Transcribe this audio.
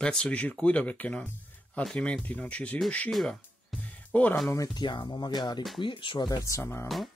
pezzo di circuito perché no, altrimenti non ci si riusciva. Ora lo mettiamo magari qui sulla terza mano.